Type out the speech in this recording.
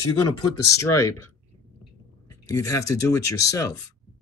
If you're going to put the stripe, you'd have to do it yourself.